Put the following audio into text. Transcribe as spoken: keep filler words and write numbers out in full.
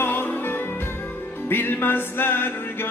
Bilmezler.